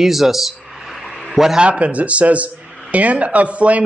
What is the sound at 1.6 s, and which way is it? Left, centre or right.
A man's voice, right.